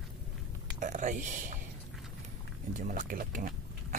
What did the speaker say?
Aray. Medyo malaki-laki nga.